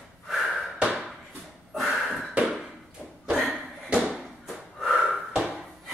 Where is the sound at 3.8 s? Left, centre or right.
Centre.